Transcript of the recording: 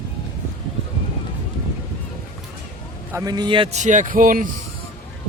আমি নিয়ে যাচ্ছি এখন।